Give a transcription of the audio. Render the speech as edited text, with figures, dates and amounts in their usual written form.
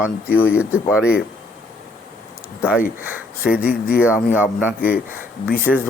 হয়ে যেতে পারে। তাই সেদিক দিয়ে আমি আপনাকে বিশেষ।